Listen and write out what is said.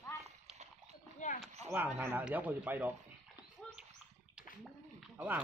เอาวางหั่นน่ะ เดี๋ยวข้อยสิไปดอก เอาวาง